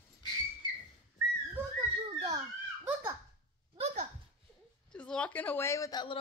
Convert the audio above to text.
Booga booga. Booga. Booga. Just walking away with that little